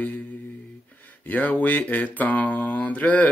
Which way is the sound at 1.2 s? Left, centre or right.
Left.